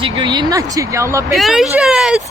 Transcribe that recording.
Çekiyor, yeniden çekiyor. Allah belanı. Görüşürüz.